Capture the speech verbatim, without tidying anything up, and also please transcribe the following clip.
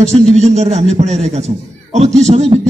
Section division गरेर हामीले पढाइरहेका छौँ। अब ती सबै विद्या।